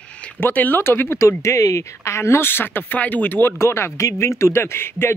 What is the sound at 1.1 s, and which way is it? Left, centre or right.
Speech, left.